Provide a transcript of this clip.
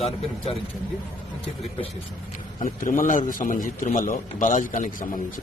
దానిపైన విచారించండి అని చెప్పి రిక్వెస్ట్ చేశాం. మన తిరుమల నగర్కి సంబంధించి, తిరుమలలో బాలాజీ కాలనీకి సంబంధించి.